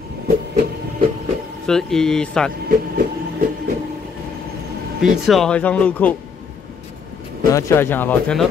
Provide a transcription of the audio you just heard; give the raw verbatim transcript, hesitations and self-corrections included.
是一一三，彼此哦，回上入库，然后起来讲阿宝全都。